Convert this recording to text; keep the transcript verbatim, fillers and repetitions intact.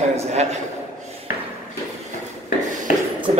Is that? It's